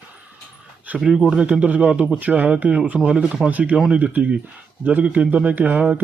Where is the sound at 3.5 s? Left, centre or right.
Right.